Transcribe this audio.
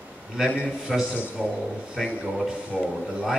Let me first of all thank God for the life.